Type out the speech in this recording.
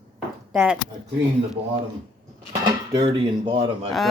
That I clean the bottom. It's dirty in bottom. I